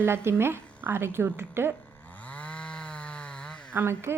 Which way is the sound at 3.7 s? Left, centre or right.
Right.